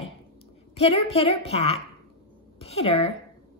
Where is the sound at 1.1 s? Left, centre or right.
Centre.